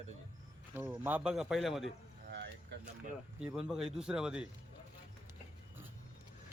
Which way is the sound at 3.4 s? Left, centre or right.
Centre.